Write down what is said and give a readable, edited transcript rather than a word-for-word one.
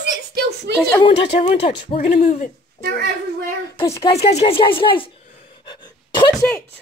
Is it still swinging? Guys, everyone touch, everyone touch. We're gonna move it. They're everywhere. Guys, guys, guys, guys, guys, guys. Touch it!